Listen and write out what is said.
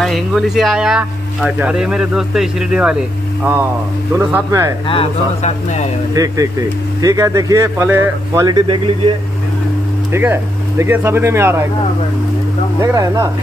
हिंगोली से आया। अच्छा। अरे मेरे दोस्त है शिरडी वाले। हाँ, दोनों साथ में आए? हाँ, दोनों साथ में आए। ठीक ठीक ठीक ठीक है। देखिए पहले क्वालिटी देख लीजिए, ठीक है। देखिए सफेदे में आ रहा है, देख रहे हैं ना।